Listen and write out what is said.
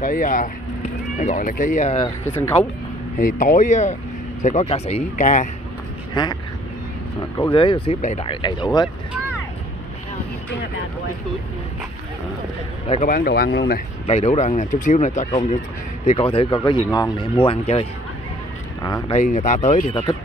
Cái nó gọi là cái sân khấu thì tối sẽ có ca sĩ ca hát, có ghế xếp đầy đầy, đầy đủ hết. Đây có bán đồ ăn luôn nè, đầy đủ đồ ăn nè. Chút xíu nữa chắc con đi coi thử coi có gì ngon để mua ăn chơi. Đây người ta tới thì ta thích.